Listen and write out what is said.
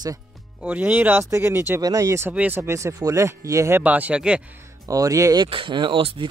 और यही रास्ते के नीचे पे ना ये सफ़ेद सफ़ेद से फूल है, ये है बादशाह के, और ये एक औषधि।